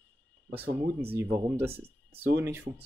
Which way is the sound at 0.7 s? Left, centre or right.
Right.